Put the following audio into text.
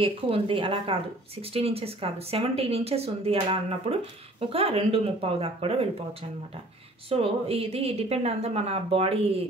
ఎక్కువ ఉంది అలా కాదు, 16 ఇంచెస్ కాదు 17 ఇంచెస్ ఉంది అలా అన్నప్పుడు ఒక 2.75 దాకా కూడా వెళ్ళిపోవచ్చు అనమాట. సో ఇది depend on the మన బాడీ.